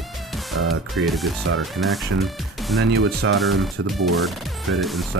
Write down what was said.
Create a good solder connection, and then you would solder them to the board, fit it inside.